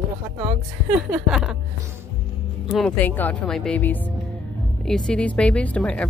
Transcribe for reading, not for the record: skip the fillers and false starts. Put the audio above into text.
Little hot dogs. I want to thank God for my babies. You see these babies? They're my